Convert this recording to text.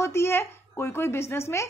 होती है, कोई कोई बिजनेस में।